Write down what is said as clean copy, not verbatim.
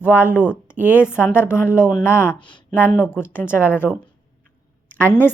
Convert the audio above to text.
వాళ్ళు ఏ సందర్భంలో ఉన్నా నన్ను గుర్తించగలరు. అన్ని.